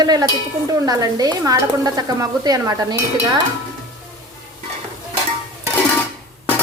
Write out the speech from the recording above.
ఇలా తిప్పుకుంటూ ఉండాలండి, మాడకుండా చక్కగా మగ్గుతాయి అనమాట నీట్గా.